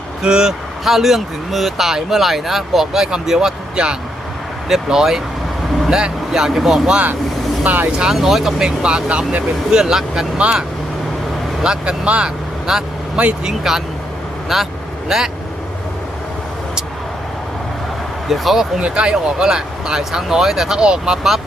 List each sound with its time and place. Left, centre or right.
0.2 s speech: centre
0.9 s speech: centre
7.6 s speech: right
8.1 s speech: centre; by 9.8 s right
9.8 s speech: centre
11.6 s speech: centre
12.7 s speech: centre
18.3 s speech: centre
18.8 s speech: right